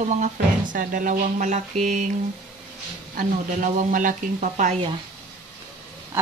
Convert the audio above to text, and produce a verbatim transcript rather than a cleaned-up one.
Mga friends, sa dalawang malaking ano, dalawang malaking papaya.